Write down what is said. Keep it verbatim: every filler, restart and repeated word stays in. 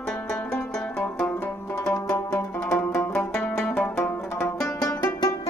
(no speech)